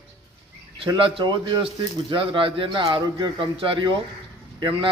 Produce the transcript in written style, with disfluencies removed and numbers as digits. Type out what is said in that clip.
છેલ્લા 14 દિવસથી ગુજરાત રાજ્યના આરોગ્ય કર્મચારીઓ એમના